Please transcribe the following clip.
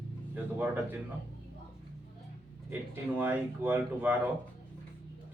যেহেতু বড়টার চিহ্ন। 18y equal to 12।